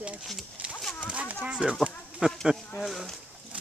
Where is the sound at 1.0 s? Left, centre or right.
Right.